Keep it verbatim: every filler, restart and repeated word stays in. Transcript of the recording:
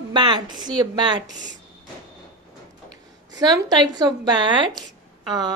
Bats, see bats. Some types of bats are.